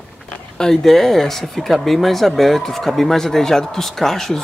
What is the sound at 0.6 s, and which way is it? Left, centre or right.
Speech, centre.